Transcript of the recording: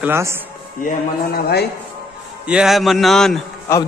Class. ये है मन्नाना भाई, ये है मन्नान। अब।